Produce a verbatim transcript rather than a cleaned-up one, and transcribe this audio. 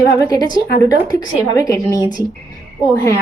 যেভাবে কেটেছি আলুটাও ঠিক সেভাবে কেটে নিয়েছি। ও হ্যাঁ।